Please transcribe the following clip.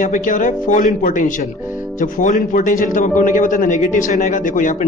यहाँ पे क्या हो रहा है, fall in potential. जब fall in potential तब आपको हमने क्या बताया था, नेगेटिव साइन आएगा। देखो यहाँ पे।